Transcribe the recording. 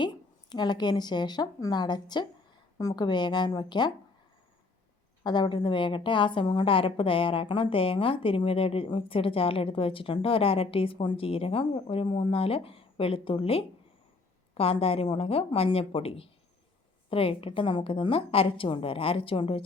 ഇളക്കിയതിന് ശേഷം ഒന്ന് അടച്ച് നമുക്ക് വേകാൻ വയ്ക്കാം. അതവിടെ നിന്ന് വേകട്ടെ. ആ സമയം കൊണ്ട് അരപ്പ് തയ്യാറാക്കണം. തേങ്ങ തിരുമ്മിയത് മിക്സിയുടെ ജാറിലെടുത്ത് വെച്ചിട്ടുണ്ട്. ഒരു അര ടീസ്പൂൺ ജീരകം, ഒരു 3-4 വെളുത്തുള്ളി, കാന്താരി മുളക്, മഞ്ഞൾപ്പൊടി ഇത്രയും ഇട്ടിട്ട് നമുക്കിതൊന്ന് അരച്ച് കൊണ്ടുവരാം. അരച്ച് കൊണ്ട് വെച്ച്.